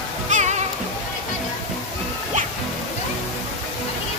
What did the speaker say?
Yeah.